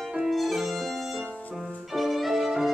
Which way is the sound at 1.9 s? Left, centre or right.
Centre.